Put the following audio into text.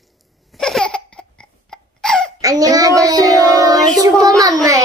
안녕하세요. 슈퍼맘마예요.